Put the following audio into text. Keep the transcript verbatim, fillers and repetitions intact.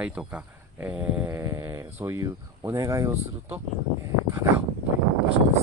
いとか、えー、そういうお願いをすると、えー、叶うという場所です。